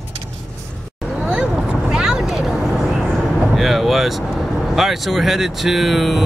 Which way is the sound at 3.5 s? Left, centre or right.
Centre.